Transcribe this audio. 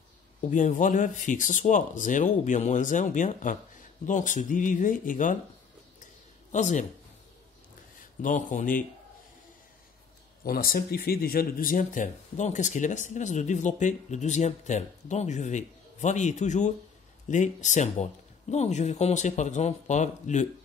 Ou bien une valeur fixe, soit 0 ou bien moins 1 ou bien 1. Donc ce dérivé égale à 0. Donc on a simplifié déjà le deuxième terme. Donc qu'est-ce qu'il reste? Il reste de développer le deuxième terme. Donc je vais varier toujours les symboles. Donc je vais commencer par exemple par le.